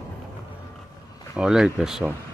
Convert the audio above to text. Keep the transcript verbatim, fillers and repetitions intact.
Olha aí, pessoal.